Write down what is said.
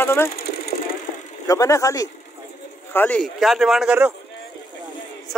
तुम्हें गबन है खाली खाली, क्या डिमांड कर रहे हो?